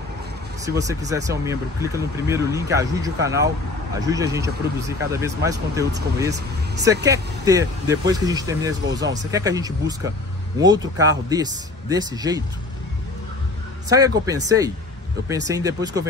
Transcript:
Se você quiser ser um membro, clica no primeiro link, ajude o canal, ajude a gente a produzir cada vez mais conteúdos como esse. Você quer ter, depois que a gente terminar esse golzão, você quer que a gente busca um outro carro desse jeito? Sabe o que eu pensei? Eu pensei em depois que eu